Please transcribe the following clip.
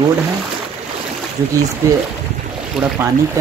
Road है जो कि इस पे थोड़ा पानी का।